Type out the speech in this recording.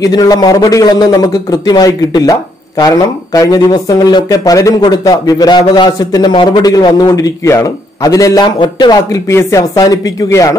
ഇതിനുള്ള മറുപടികളൊന്നും നമുക്ക് കൃത്യമായി കിട്ടില്ല. കാരണം കഴിഞ്ഞ ദിവസങ്ങളിലൊക്കെ പലരും കൊടുത്ത വിവരാവകാശത്തിന്റെ മറുപടികൾ വന്നുകൊണ്ടിരിക്കുകയാണ്. അതിലെല്ലാം ഒറ്റ വാക്കിൽ PSC അവസാനിപ്പിക്കുകയാണ്.